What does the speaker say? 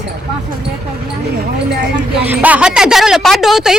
બા હતા ધારો પાડો હતો.